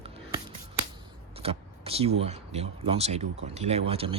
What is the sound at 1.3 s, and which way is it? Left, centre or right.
Speech, centre.